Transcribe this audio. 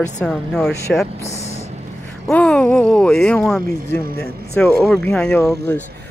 Some Noah Sheps. Whoa, whoa, whoa, you don't want to be zoomed in. So over behind all this.